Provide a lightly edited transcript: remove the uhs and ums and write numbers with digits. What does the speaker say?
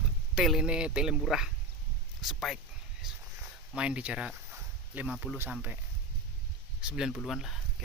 Tele ini tele murah, spike. Main di jarak 50 sampai 90-an lah.